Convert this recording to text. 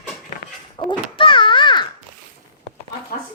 오빠! 아, 다시.